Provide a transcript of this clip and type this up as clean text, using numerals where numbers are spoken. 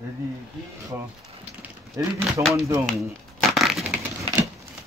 LED 정원등.